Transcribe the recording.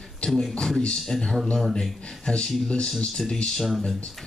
To increase in her learning as she listens to these sermons.